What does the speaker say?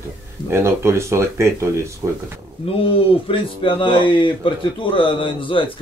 Наверное, то ли 45, то ли сколько там. Ну, в принципе, она и партитура, она и называется.